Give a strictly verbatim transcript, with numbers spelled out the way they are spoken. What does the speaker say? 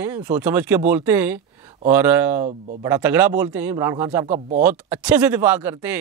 सोच समझ के बोलते हैं और बड़ा तगड़ा बोलते हैं। इमरान खान साहब का बहुत अच्छे से दिफा करते हैं।